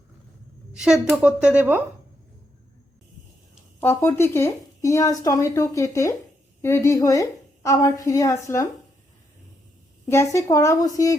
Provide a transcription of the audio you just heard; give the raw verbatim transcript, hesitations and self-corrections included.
সেদ্ধ করতে দেব। অপরদিকে পেঁয়াজ টমেটো কেটে রেডি হয়ে আবার ফিরে আসলাম। গ্যাসে কড়া বসিয়ে।